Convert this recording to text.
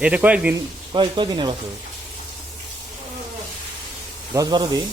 এটা কয়েকদিনের বাছুর? 10-12 দিন।